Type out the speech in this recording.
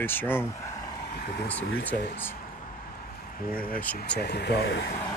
Strong against the retards who ain't actually talking power.